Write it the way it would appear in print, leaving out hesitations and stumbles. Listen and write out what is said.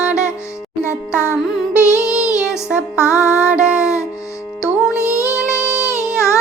தம்பி எசப்பாட துளியிலே.